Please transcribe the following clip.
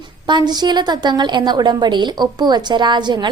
പഞ്ചശീല തത്വങ്ങൾ എന്ന ഉടമ്പടിയിൽ ഒപ്പുവച്ച രാജ്യങ്ങൾ.